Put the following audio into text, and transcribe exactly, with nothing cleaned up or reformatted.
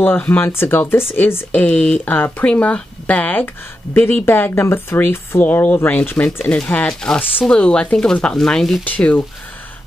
Months ago. This is a uh, Prima bag, Bitty bag number three, floral arrangements, and it had a slew, I think it was about ninety-two.